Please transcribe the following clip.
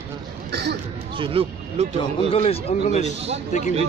So look, look to uncle. Uncle is taking video.